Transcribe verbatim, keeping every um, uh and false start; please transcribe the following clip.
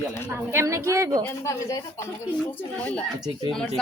এমনি কি হইব? আমি যাই থাকতাম, প্রচুর ময়লা। ঠিক।